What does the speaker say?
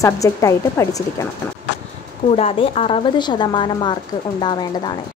സബ്ജക്റ്റായിട്ട് പഠിച്ചിരിക്കണം. കൂടാതെ 60% മാർക്ക് ഉണ്ടാവേണ്ടതാണ്.